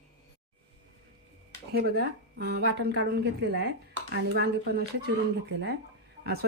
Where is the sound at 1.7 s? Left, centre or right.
Right.